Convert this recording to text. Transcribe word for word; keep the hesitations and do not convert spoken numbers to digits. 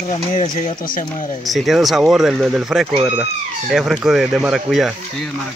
Ramírez y otro se muere. Sintiendo el sabor del, del, del fresco, ¿verdad? Sí. Es fresco de, de maracuyá. Sí, de maracuyá.